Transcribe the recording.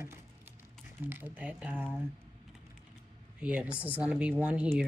Put that down. Yeah, this is going to be one here.